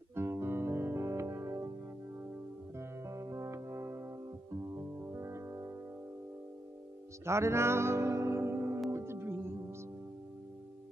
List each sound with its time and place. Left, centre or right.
0.1 s music: right
2.8 s music: right
7.2 s music: right